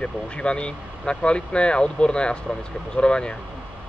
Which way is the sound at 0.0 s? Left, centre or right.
Centre.